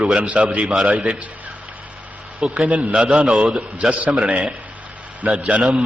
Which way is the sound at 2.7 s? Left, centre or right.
Right.